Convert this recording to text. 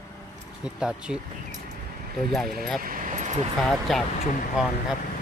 ฮิตาชิ ตัวใหญ่เลยครับ ลูกค้าจากชุมพรครับ